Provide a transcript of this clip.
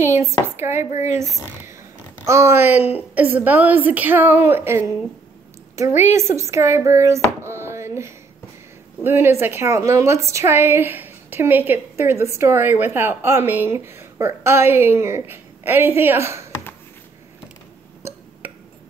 Subscribers on Isabella's account and 3 subscribers on Luna's account. Now let's try to make it through the story without umming or eyeing or anything else.